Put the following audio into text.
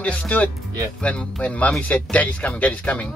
Understood. Yeah. When mommy said, "Daddy's coming, Daddy's coming."